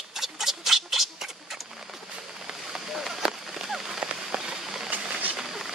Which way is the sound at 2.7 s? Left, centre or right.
Centre.